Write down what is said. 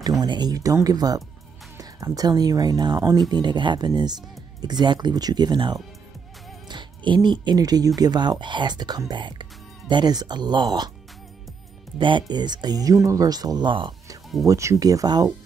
Doing it and you don't give up. I'm telling you right now, only thing that can happen is exactly what you're giving out. Any energy you give out has to come back. That is a law. That is a universal law. What you give out